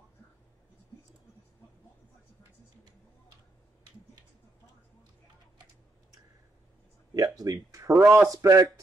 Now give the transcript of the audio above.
Yep, so the prospect.